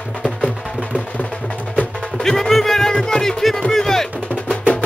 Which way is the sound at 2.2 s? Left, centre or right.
Centre.